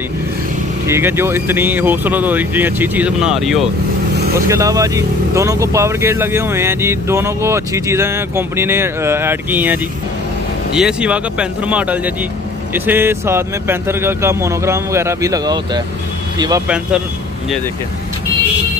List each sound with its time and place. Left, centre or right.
0.8 s speech: centre
4.5 s speech: centre
16.6 s speech: centre